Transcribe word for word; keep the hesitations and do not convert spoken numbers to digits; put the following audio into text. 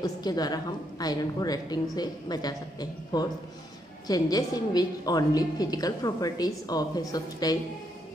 उसके द्वारा हम आयरन को रस्टिंग से बचा सकते हैं। Fourth, changes in which only physical properties of a substance।